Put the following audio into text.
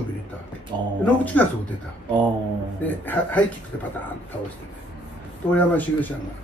入れたわけ。野口がそう出た。でハイキックでパターンと倒してね、遠山茂さんが。